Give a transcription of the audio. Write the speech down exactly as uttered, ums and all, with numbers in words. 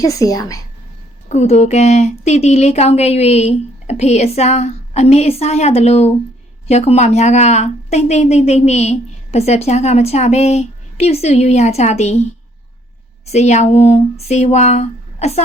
ဖြစ်စေရမယ် ကုသိုလ်ကံတီတီလေးကောင်းခဲ့၍အဖေအစားအမေအစားရသလိုယောက္ခမများကတိမ့်တိမ့်တိမ့်တိမ့်နှင့်ပါးစပ်ဖျားကမချဘဲပြုစုယူရကြသည်။ဆရာဝန်စေဝါအစ။